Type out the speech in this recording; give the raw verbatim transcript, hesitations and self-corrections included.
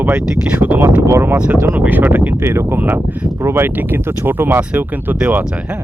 Probiotic কি শুধুমাত্র বড় মাছের জন্য? বিষয়টা কিন্তু এরকম না। প্রোবায়োটিক কিন্তু ছোট মাছেও কিন্তু দেওয়া যায়, হ্যাঁ।